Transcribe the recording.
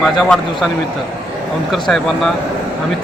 माझ्या वाढदिवसानिमित्त औंधकर साहेबांना आम्ही.